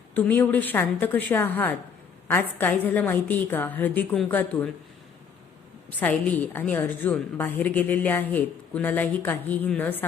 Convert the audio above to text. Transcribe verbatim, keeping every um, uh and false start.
तुम्ही एवढे शांत कसे आहात? आज काय झालं माहिती आहे का? हळदी कुंकातून सायली आणि अर्जुन बाहेर गेलेले आहेत, कुणालाही काहीही न सांग.